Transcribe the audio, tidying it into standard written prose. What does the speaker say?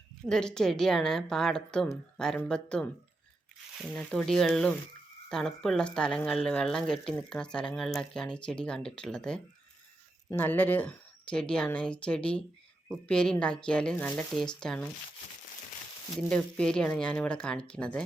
ഇതൊരു ചെടിയാണ്. പാടത്തും വരമ്പത്തും പിന്നെ തൊടികളിലും തണുപ്പുള്ള സ്ഥലങ്ങളിൽ, വെള്ളം കെട്ടി നിൽക്കുന്ന സ്ഥലങ്ങളിലൊക്കെയാണ് ഈ ചെടി കണ്ടിട്ടുള്ളത്. നല്ലൊരു ചെടിയാണ്. ഈ ചെടി ഉപ്പേരി ഉണ്ടാക്കിയാൽ നല്ല ടേസ്റ്റാണ്. ഇതിന്റെ ഉപ്പേരിയാണ് ഞാനിവിടെ കാണിക്കുന്നത്.